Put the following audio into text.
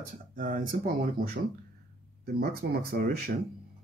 In simple harmonic motion, the maximum acceleration